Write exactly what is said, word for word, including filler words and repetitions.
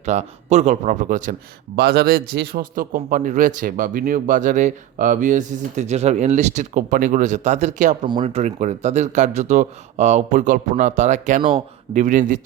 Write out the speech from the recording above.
একটা পরিকল্পনা আপনি করেছেন। বাজারে যে সমস্ত কোম্পানি রয়েছে বা বিনিয়োগ বাজারে বিএসইসিতে যেসব এনলিস্টেড কোম্পানিগুলো রয়েছে, তাদেরকে আপনার মনিটরিং করেন, তাদের কার্যত পরিকল্পনা, তারা কেন ডিভিডেন্ড দিচ্ছে।